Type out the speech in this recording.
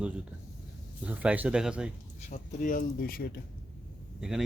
জুতা। প্রাইসটা দেখা যায়। 7 রিয়াল 200 এটা। এখানে।